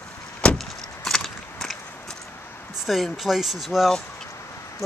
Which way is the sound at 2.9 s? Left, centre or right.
Centre.